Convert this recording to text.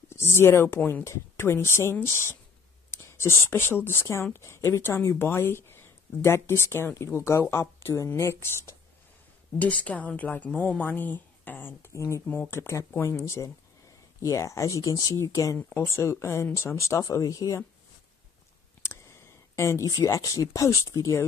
0.20 cents. It's a special discount. Every time you buy that discount, it will go up to the next discount, like more money, and you need more ClipClap coins. And yeah, as you can see, you can also earn some stuff over here. And if you actually post videos,